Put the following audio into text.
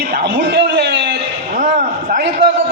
थांबून ठेवले. हा, सांगितलं होतं.